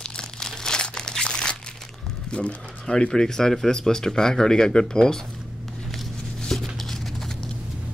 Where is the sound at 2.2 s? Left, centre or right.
Left.